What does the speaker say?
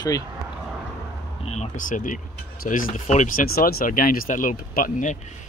And like I said, so this is the 40% side. So again, just that little button there.